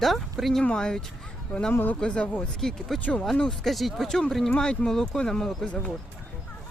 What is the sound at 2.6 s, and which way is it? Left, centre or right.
Speech, centre.